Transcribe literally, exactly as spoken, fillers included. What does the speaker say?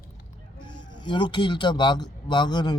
이렇게 일단 막, 막는.